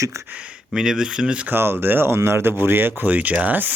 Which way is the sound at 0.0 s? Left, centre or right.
Right.